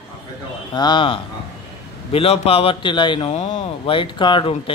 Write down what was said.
Below poverty line white card ఉంటే.